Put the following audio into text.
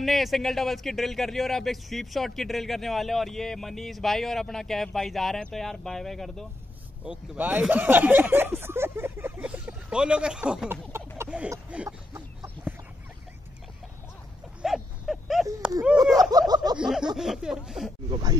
हमने single doubles की drill कर ली और अब एक स्वीप शॉट की ड्रिल करने वाले हैं। और ये मनीष भाई और अपना कैफ भाई जा रहे हैं, तो यार बाय बाय कर दो। Okay bye. Follow करो। भाई।